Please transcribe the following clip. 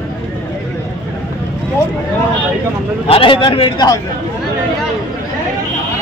अरे इधर बैठ जाओ।